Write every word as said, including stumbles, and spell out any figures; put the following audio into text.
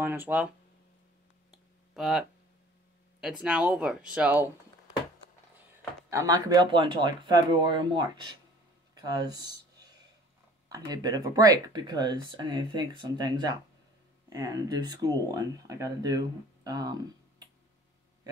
As well. But it's now over, so I'm not gonna be up until like February or March, because I need a bit of a break, because I need to think some things out and do school, and I gotta do, um,